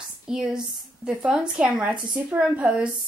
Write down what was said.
Use the phone's camera to superimpose